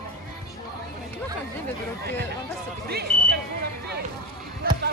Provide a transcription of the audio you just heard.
ひまちゃん全部ブロックワンタッチ取ってくれる。